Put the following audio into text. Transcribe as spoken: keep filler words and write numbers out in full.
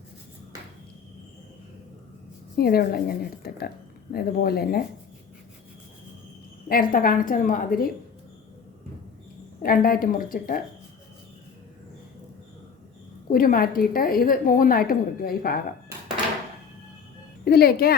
മീതമുള്ള ഇങ്ങനെ എടുത്തിട്ട് ഇതുപോലെ തന്നെ നേരത്തെ കാണിച്ചത് മാതിരി രണ്ടായിട്ട് മുറിച്ചിട്ട് കുരു മാറ്റിയിട്ട് ഇത് മൂന്നായിട്ട് മുറിക്കുക ഈ ഭാഗം. ഇതിലേക്ക്.